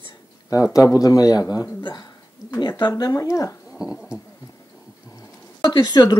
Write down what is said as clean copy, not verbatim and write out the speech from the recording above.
А, та буде моя, да? Да. Ні, та буде моя. От і все, друзі.